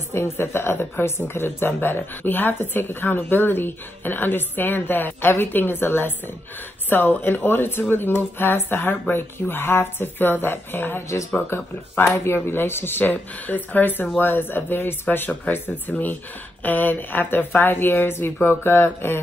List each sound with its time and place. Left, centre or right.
0.1 s speech: left